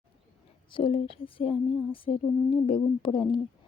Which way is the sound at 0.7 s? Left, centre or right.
Centre.